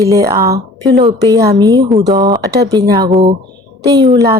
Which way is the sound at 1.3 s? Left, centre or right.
Right.